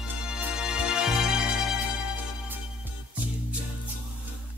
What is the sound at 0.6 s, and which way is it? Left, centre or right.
Music, centre.